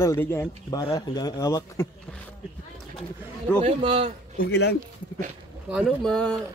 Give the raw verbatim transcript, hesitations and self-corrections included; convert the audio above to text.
Di yan, bara hanggang awak. Bro, Ma, okay lang. Ano, ma...